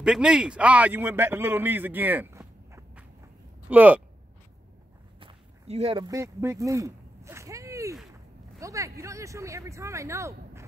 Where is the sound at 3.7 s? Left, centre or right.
Centre.